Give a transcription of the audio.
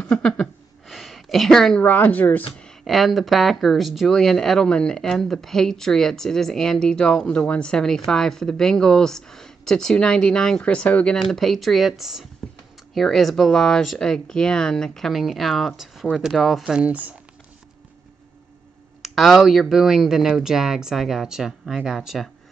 Aaron Rodgers and the Packers. Julian Edelman and the Patriots. It is Andy Dalton to 175 for the Bengals. To 299, Chris Hogan and the Patriots. Here is Balaj again coming out for the Dolphins. Oh, you're booing the no Jags. I gotcha. I gotcha.